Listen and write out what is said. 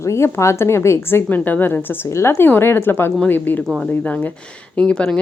நிறைய பார்த்தோன்னே அப்படியே எக்ஸைட்மெண்ட்டாக தான் இருந்துச்சு. ஸோ எல்லாத்தையும் ஒரே இடத்துல பார்க்கும்போது எப்படி இருக்கும், அது இதாங்க. இங்கே பாருங்கள்.